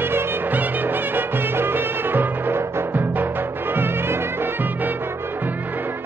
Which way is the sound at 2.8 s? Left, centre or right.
Right.